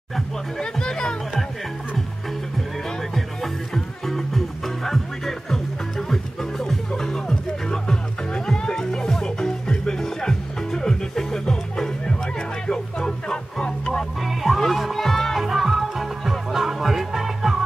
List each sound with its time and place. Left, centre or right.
0.6 s music: centre
3.7 s music: centre
14.2 s music: centre
15.4 s music: centre